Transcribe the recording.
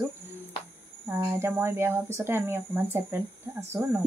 এতিয়া মই বিয়া হোৱাৰ পিছতে আমি অকণমান ছেপাৰেট আছোঁ।